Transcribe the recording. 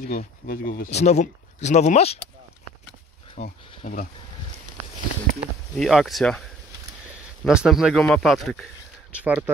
Weź go wysoko. Znowu masz? O, dobra. I akcja. Następnego ma Patryk. Czwarta.